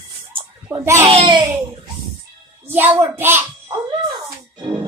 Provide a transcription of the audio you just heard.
We're back. Hey. Yeah, we're back. Oh no.